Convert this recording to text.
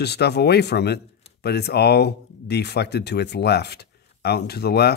Stuff away from it, but it's all deflected to its left, out and to the left.